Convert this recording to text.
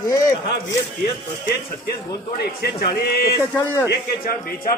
10, 20, 30, 35, 36, गोंतोड 140. 41. 41, 42.